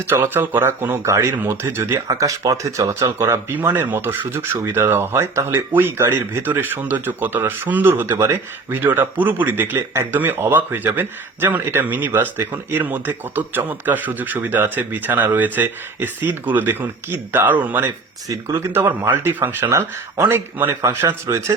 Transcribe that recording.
চলাচল করা কোনো গাড়ির মধ্যে যদি আকাশপথে চলাচল করা বিমানের মতো সুযোগ সুবিধা দেওয়া হয়, তাহলে ওই গাড়ির ভেতরের সৌন্দর্য কতটা সুন্দর হতে পারে, ভিডিওটা পুরোপুরি দেখলে একদমই অবাক হয়ে যাবেন। যেমন এটা মিনি বাস, দেখুন এর মধ্যে কত চমৎকার সুযোগ সুবিধা আছে, বিছানা রয়েছে, এই সিটগুলো দেখুন কি দারুণ, মানে সিটগুলো কিন্তু আবার মাল্টি ফাংশনাল, অনেক মানে ফাংশনস রয়েছে।